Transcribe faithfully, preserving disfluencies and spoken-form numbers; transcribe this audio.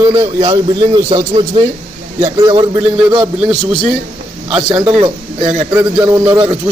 యాభై building selection వచ్చినాయి. ఎక్కడ ఎవరికి బిల్డింగ్ లేదో ఆ బిల్డింగ్ చూసి ఆ సెంటర్లో ఎక్కడైతే జనం ఉన్నారో అక్కడ చూసి.